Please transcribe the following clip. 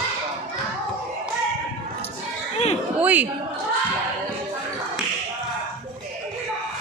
Uy!